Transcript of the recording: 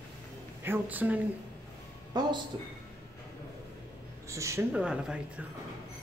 Hilton in Boston. Is sin an elevator.